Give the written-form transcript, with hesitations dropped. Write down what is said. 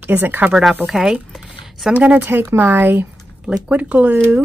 isn't covered up, okay? So I'm gonna take my liquid glue.